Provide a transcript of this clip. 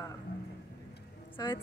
So it's